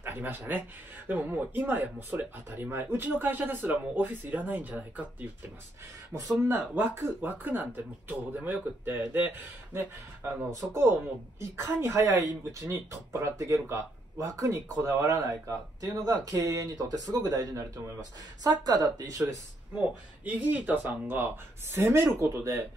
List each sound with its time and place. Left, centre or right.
0.0 s speech: right
6.1 s a woman's voice: right
6.7 s speech: right
10.5 s a woman's voice: right
20.2 s speech: right